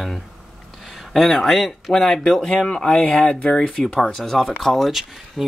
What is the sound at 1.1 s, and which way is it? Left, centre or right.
Speech, centre.